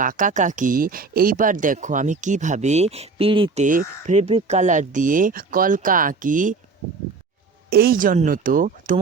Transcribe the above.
কাকা কাকি, এইবার দেখো আমি কিভাবে পিঁড়িতে ফেব্রিক কালার দিয়ে কলকা আঁকি। এই জন্য তো।